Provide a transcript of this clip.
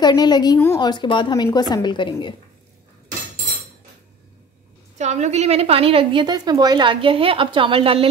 करने लगी हूँ और उसके बाद हम इनको असेंबल करेंगे। चावलों के लिए मैंने पानी रख दिया था, इसमें बॉईल आ गया है। अब चावल डालने